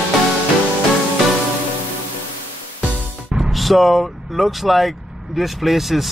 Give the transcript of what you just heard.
So looks like this place is